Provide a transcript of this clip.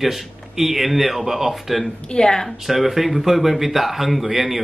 Just eating little but often. Yeah. So I think we probably won't be that hungry anyway.